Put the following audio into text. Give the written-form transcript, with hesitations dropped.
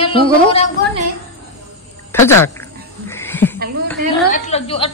શું કરો? થચાક. એટલો જો.